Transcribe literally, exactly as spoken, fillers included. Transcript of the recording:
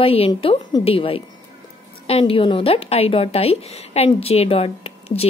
Into dy, and you know that I dot I and j dot j.